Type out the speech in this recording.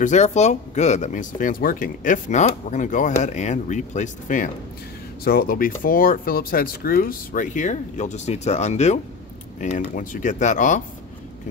There's airflow, good, that means the fan's working. If not, we're gonna go ahead and replace the fan. So there'll be 4 Phillips head screws right here. You'll just need to undo. And once you get that off, you can